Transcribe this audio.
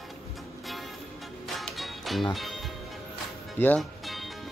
Nah, dia.